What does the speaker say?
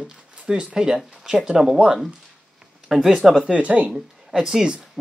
1 Peter chapter number 1 and verse number 13, it says,